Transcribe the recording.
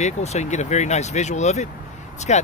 Vehicle so you can get a very nice visual of it. It's got